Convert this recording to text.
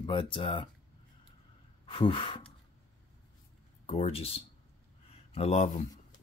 But, whew, gorgeous. I love them.